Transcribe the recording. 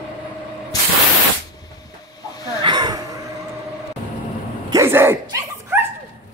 Casey! Jesus Christ!